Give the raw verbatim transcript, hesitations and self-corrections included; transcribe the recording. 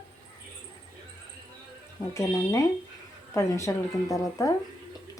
ఓకేనండి, పది నిమిషాలు ఉడికిన తర్వాత.